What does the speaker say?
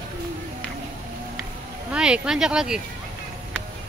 Naik, nanjak lagi.